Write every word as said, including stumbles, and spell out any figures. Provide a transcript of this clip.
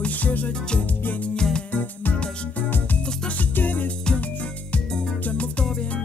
Boisz się, że ciebie nie ma też. To straszy ciebie wciąż. Czemu w tobie